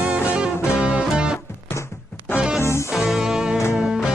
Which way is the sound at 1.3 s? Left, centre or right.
Left.